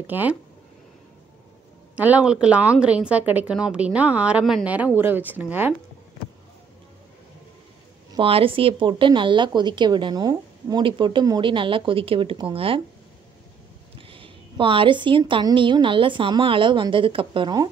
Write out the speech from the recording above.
இருக்கேன். நல்லா உங்களுக்கு லாங் கிரெயின்ஸாக கிடைக்கணும் அப்படின்னா அரை மணி நேரம் ஊற வச்சுருங்க. இப்போ அரிசியை போட்டு நல்லா கொதிக்க விடணும். மூடி போட்டு மூடி நல்லா கொதிக்க விட்டுக்கோங்க. இப்போ அரிசியும் தண்ணியும் நல்லா சம அளவு வந்ததுக்கப்புறம்.